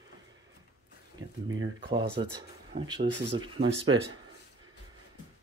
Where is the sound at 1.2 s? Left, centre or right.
Right.